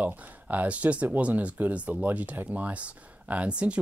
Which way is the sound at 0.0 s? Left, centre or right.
Right.